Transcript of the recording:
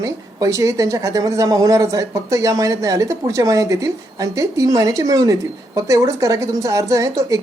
नाही, पैसे हे त्यांच्या खात्यामध्ये जमा होणारच आहेत. फक्त या महिन्यात नाही आले तर पुढच्या महिन्यात येतील आणि ते 3 महिन्याचे मिळून येतील. फक्त एवढंच करा की तुमचा अर्ज आहे तो.